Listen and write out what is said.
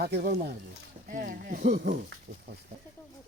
এরপর মারবো। হ্যাঁ।